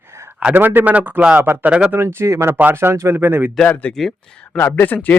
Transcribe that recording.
అటువంటి మన తరగతి నుంచి, మన పాఠశాల నుంచి వెళ్ళిపోయిన విద్యార్థికి మనం అప్డేషన్.